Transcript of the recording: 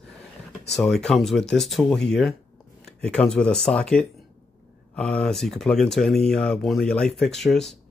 So it comes with this tool here. It comes with a socket, so you can plug into any one of your light fixtures.